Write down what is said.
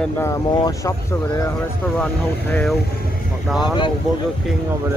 And more shops over there, restaurant, hotel, McDonald's, Burger King over there.